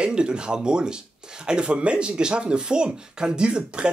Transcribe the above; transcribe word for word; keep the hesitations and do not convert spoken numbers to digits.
Und harmonisch. Eine vom Menschen geschaffene Form kann diese